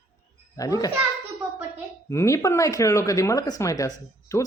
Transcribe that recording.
आली का? कोणते असते पप्पा ते? मी पण नाही खेळलो कधी, मला कसं माहिती असेल तू.